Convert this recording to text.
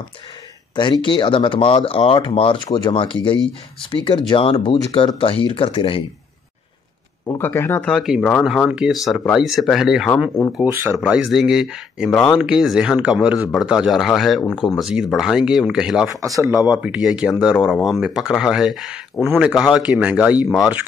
तहरीक अदम एतमाद 8 मार्च को जमा की गई। स्पीकर जान बूझ कर ताख़ीर करते रहे। उनका कहना था कि इमरान खान के सरप्राइज़ से पहले हम उनको सरप्राइज़ देंगे। इमरान के जहन का मर्ज़ बढ़ता जा रहा है, उनको मज़ीद बढ़ाएंगे। उनके खिलाफ असल लावा PTI के अंदर और अवाम में पक रहा है। उन्होंने कहा कि महंगाई मार्च।